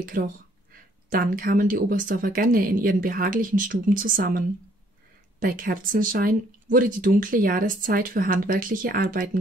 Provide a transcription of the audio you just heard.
Kroch. Dann kamen die Oberstdorfer gerne in ihren behaglichen Stuben zusammen. Bei Kerzenschein wurde die dunkle Jahreszeit für handwerkliche Arbeiten.